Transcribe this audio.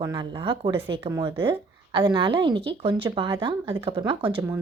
நல்லா கூட சேர்க்கும் போது. அதனால் இன்றைக்கி கொஞ்சம் பாதாம், அதுக்கப்புறமா கொஞ்சம்.